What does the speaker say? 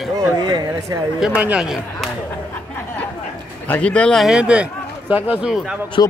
Todo bien, gracias a Dios. ¿Qué mañana? Aquí está la gente, saca su